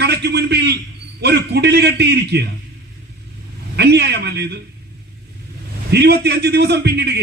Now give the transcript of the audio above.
കടയ്ക്ക് മുൻപിൽ ഒരു കുടില് കെട്ടിയിരിക്കുക. അന്യായമല്ലേ ഇത്? 25 ദിവസം പിന്നിടുക.